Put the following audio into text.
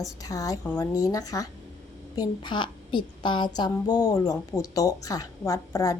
สุดท้ายของวันนี้นะคะ เป็นพระปิดตาจัมโบ้หลวงปู่โต๊ะค่ะ วัดประ